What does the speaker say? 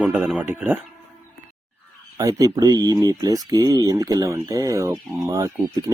ఉంటుంది అనమాట ఇక్కడ. అయితే ఇప్పుడు ఈ మీ ప్లేస్కి ఎందుకు వెళ్ళామంటే మాకు పిక్నిక్.